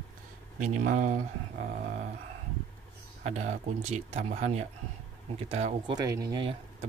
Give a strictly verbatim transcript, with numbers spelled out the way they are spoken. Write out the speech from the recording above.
Minimal uh, ada kunci tambahan ya. Kita ukur ya ininya ya.